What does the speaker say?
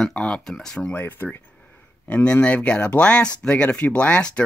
Optimus from Wave 3. And then they've got a blast. They got a few blaster.